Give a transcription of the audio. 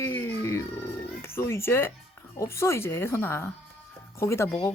없어 이제. 없어 이제 선아. 거기다 먹어.